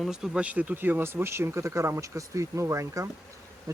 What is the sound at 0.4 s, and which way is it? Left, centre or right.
Speech, centre.